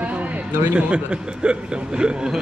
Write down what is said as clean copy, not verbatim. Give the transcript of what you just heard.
Not anymore, but.